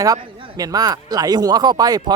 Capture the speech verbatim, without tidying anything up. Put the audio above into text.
นะครับ เมียนมาไหลหัวเข้าไปพอ